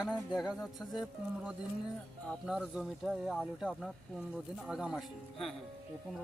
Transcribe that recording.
এখানে দেখা যাচ্ছে যে 15 দিন আপনার জমিটা, এই আলুটা আপনার 15 দিন আগাম আসলো। হ্যাঁ হ্যাঁ। এই 15।